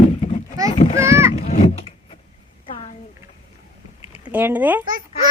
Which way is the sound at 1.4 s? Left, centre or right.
Left.